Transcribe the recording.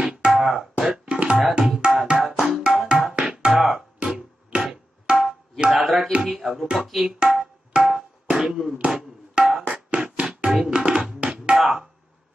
धा धा धी ना धा धी ना धा धा धिन धिन। ये दादरा की थी। अब रूपक की। धिन धिन ता धिन धिन ता।